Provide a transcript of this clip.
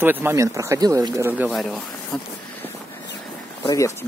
В этот момент проходил и разговаривал. Вот. Проверьте.